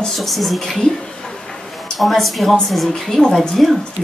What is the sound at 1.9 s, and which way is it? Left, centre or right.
A woman's voice, centre.